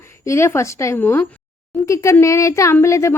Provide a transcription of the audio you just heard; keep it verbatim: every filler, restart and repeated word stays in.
ఇదే first time. ఇంక ఇక్కడ నేనైతే అంబలి అయితే.